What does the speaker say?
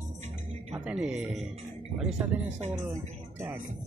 اعطيني، معليش، اعطيني الصور تاعك.